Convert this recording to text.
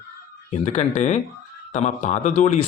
ఎందుకంటే తమ పాదధూళి.